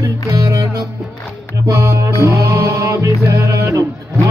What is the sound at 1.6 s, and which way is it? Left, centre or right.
Music, right.